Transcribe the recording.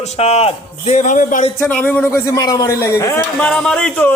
স্বাদ। যেভাবে বাড়িচ্ছেন আমি মনে করছি মারামারি লেগে গেছে। হ্যাঁ, মারামারি তো।